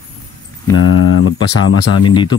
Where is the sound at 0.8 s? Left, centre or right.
Left.